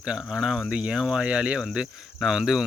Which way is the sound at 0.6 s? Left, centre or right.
Right.